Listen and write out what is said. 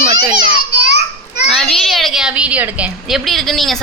மட்டும் இல்லை. Video எடுக்கேன், video எடுக்கேன். எப்படி இருக்குன்னு நீங்கள்.